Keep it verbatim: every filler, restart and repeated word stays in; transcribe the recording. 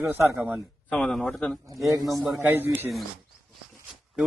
सारखा माल आहे. समाधान वाटतं ना? एक नंबर, काहीच विषय नाही.